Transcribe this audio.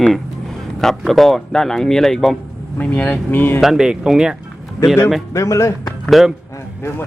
ครับ แล้วก็ด้านหลังมีอะไรอีกบอม ไม่มีอะไร มี ด้านเบรกตรงเนี้ยมีอะไรไหม เดิมมาเลย เดิม เดิมหมด.